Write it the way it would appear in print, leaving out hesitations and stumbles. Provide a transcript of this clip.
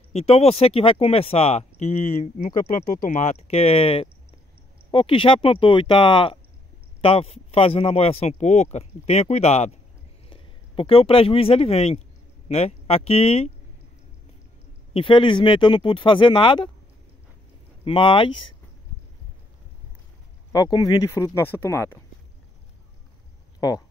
Então você que vai começar, que nunca plantou tomate, ou que já plantou e tá fazendo a molhação pouca, tenha cuidado, porque o prejuízo ele vem, né? Aqui, infelizmente eu não pude fazer nada, mas ó como vem de fruto nossa tomate. Ó.